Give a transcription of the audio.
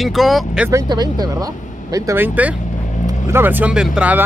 5 es 2020, ¿verdad? 2020. Es la versión de entrada.